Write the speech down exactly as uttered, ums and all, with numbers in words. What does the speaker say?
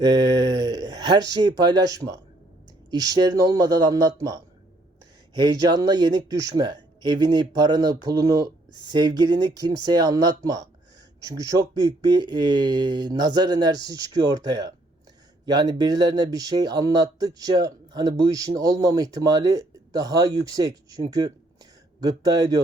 Ee, her şeyi paylaşma. İşlerin olmadan anlatma. Heyecanına yenik düşme. Evini, paranı, pulunu, sevgilini kimseye anlatma. Çünkü çok büyük bir e, nazar enerjisi çıkıyor ortaya. Yani birilerine bir şey anlattıkça hani bu işin olmama ihtimali daha yüksek. Çünkü gıpta ediyor.